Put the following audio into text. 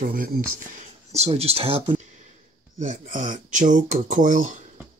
From it, and so I just happened that choke or coil.